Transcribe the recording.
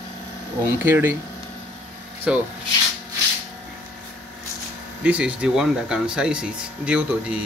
Òun kéré. So this is the one that can size it due to the.